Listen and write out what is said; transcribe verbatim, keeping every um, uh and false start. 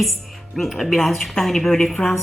Biz birazcık da hani böyle Fransız.